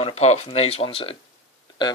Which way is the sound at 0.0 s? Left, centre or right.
Left.